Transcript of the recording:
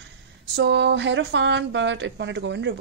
So Hierophant, but it wanted to go in reverse.